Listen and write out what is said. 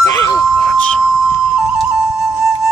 Watch.